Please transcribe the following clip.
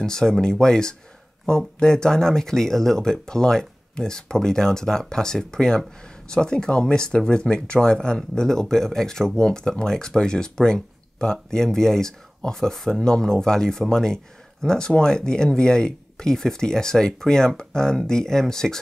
In so many ways. Well, they're dynamically a little bit polite. It's probably down to that passive preamp. So I think I'll miss the rhythmic drive and the little bit of extra warmth that my exposures bring. But the NVAs offer phenomenal value for money. And that's why the NVA P50SA preamp and the M600